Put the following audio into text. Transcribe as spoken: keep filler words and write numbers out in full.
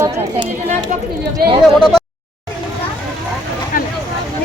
Thank you.